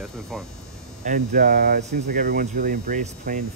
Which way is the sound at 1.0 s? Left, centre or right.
Right.